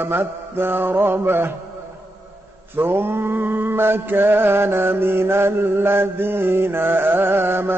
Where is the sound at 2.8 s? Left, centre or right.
Right.